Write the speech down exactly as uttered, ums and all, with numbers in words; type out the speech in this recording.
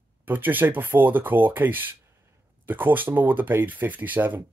But just say before the court case, the customer would have paid fifty-seven.